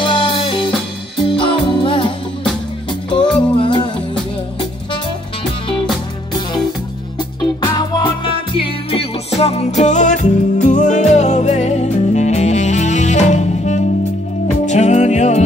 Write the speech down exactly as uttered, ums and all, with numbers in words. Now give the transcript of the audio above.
I, oh, I, oh, I, yeah. I wanna give you some good, good loving. Turn your